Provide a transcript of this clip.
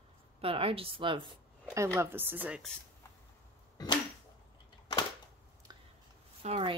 But I love the Sizzix. All right.